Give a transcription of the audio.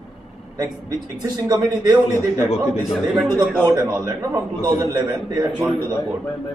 Like which existing committee, they only did that. No? They went to the court and all that. No? From 2011, they had gone to the court.